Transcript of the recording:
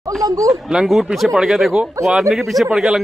लंगूर, लंगूर पीछे पड़ गया, देखो वो आदमी के पीछे पड़ गया।